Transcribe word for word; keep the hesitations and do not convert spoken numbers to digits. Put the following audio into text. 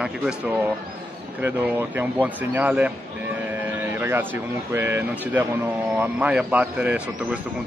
Anche questo credo che è un buon segnale, eh, i ragazzi comunque non si devono mai abbattere sotto questo punto.